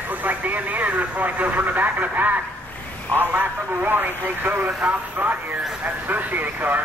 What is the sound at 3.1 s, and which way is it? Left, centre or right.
Speech, right.